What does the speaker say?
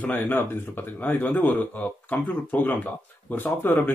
சொன்னா என்ன அப்படின்னு சொல்லி பார்த்தீங்கன்னா, இது வந்து ஒரு கம்ப்யூட்டர் ப்ரோக்ராம் தான், ஒரு சாஃப்ட்வேர் அப்படின்னு.